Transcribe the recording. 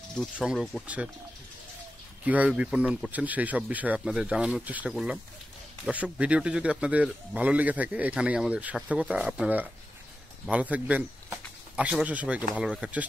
দুধ সংগ্রহ করছেন, কিভাবে বিপণন করছেন, সেই সব বিষয়ে আপনাদের জানানোর চেষ্টা করলাম। দর্শক, ভিডিওটি যদি আপনাদের ভালো লেগে থাকে এখানেই আমাদের সার্থকতা। আপনারা ভালো থাকবেন, আশেপাশে সবাইকে ভালো রাখার চেষ্টা।